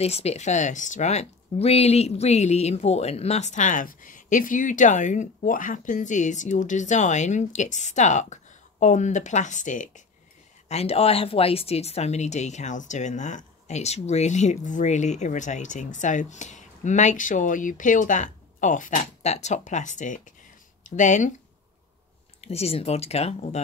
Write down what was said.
This bit first, right? Really, really important, must have. If you don't, what happens is your design gets stuck on the plastic. And I have wasted so many decals doing that. It's really, really irritating. So make sure you peel that off, that top plastic. Then, this isn't vodka, although